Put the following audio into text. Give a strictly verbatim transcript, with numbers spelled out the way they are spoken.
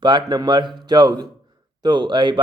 પાઠ નંબર ચૌદ. તો અહીં.